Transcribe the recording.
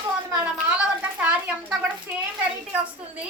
బాగుంది madam. All over the sari అంతా కూడా సేమ్ వెరైటీ వస్తుంది.